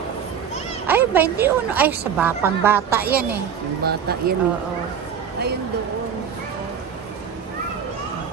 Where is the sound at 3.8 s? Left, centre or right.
Right.